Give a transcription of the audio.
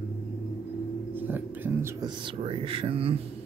Side pins with serration.